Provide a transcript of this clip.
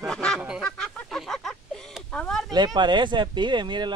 Amor, ¿Le parece, pibe? Mire.